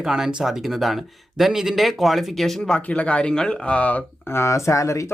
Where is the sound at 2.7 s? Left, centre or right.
Left.